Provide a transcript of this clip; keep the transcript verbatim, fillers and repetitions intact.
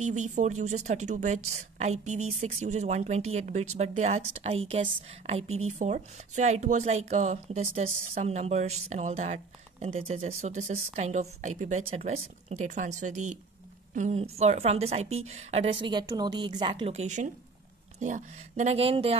V four uses thirty-two bits, I P v six uses one twenty-eight bits, but they asked, I guess, I P v four. So yeah, it was like uh, this, this, some numbers and all that, and this, this, this. So this is kind of I P bits address. They transfer the mm, for from this I P address we get to know the exact location. Yeah. Then again they